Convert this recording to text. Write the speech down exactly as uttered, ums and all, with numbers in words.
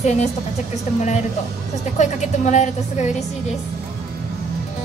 エヌエスとかチェックしてもらえると、そして声かけてもらえるとすごい嬉しいです。